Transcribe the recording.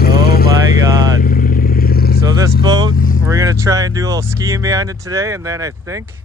Oh my God. So this boat, we're gonna try and do a little skiing behind it today, and then I think